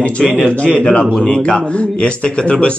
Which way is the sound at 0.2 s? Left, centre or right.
Centre.